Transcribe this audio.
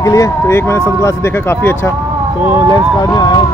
के लिए। तो एक मैंने सनग्लास देखा काफ़ी अच्छा, तो लेंस कार्ट में आया हूँ।